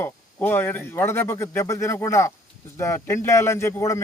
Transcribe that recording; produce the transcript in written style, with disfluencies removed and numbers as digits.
వడదెబ్బకి దెబ్బ తినకుండా టెంట్లు వేయాలని చెప్పి కూడా.